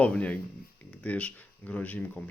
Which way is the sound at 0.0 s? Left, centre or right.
Left.